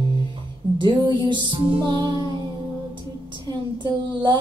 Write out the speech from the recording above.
Do you smile to tempt a love?